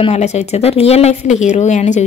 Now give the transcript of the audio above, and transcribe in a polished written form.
എന്നല്ല ചോദിച്ചത്, റിയൽ ലൈഫിൽ ഹീറോയാണ് ചോദിച്ചത്.